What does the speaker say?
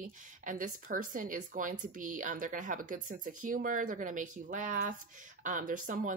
And this person is going to be, they're going to have a good sense of humor. They're going to make you laugh. There's someone